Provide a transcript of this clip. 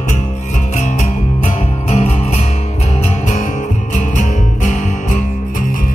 (no speech)